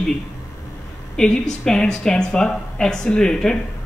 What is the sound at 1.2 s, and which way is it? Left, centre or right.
Speech, centre.